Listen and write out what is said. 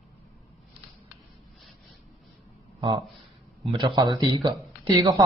好，我们这画的第一个画。